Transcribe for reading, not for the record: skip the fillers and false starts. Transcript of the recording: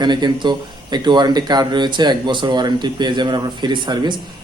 এখানে কিন্তু একটি ওয়ারেন্টি কার্ড রয়েছে, 1 বছর ওয়ারেন্টি পেয়ে যাবেন আপনার ফ্রি সার্ভিস।